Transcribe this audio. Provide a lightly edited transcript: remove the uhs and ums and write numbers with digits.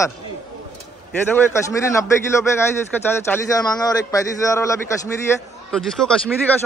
ये देखो ये कश्मीरी 90 किलो पे गाइस, इसका चाचा 40,000 मांगा और एक 35,000 वाला भी कश्मीरी है। तो जिसको कश्मीरी का।